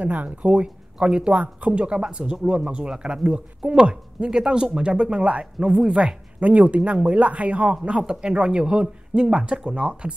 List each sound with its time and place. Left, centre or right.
0.0 s speech: right